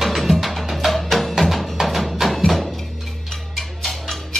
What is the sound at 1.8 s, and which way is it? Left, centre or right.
Music, centre.